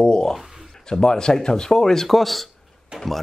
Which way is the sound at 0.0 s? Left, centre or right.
Left.